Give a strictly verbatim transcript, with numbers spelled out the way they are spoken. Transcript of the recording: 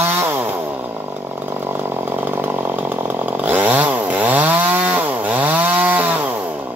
(no speech)